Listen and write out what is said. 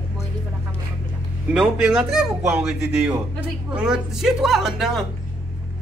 Bon, e devan lakay mwen kanpe la. Men on peut rentrer, poukwa on rete deyò? Rantre ki kote? Chez toi, anndan.